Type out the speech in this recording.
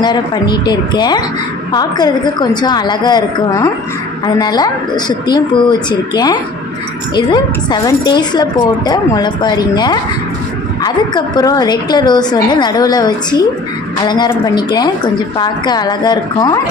அலங்காரம் பண்ணிகிட்டு இருக்கேன். பார்க்குறதுக்கு கொஞ்சம் அழகாக இருக்கும், அதனால் சுற்றியும் பூ வச்சுருக்கேன். இது 7 டேஸில் போட்ட முளைப்பாரிங்க. அதுக்கப்புறம் red colour rose வந்து நடுவில் வச்சு அலங்காரம் பண்ணிக்கிறேன். கொஞ்சம் பார்க்க அழகாக இருக்கும்.